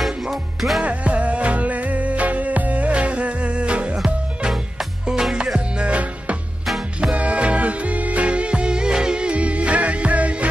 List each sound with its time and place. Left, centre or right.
0.0 s music: centre
0.8 s music: right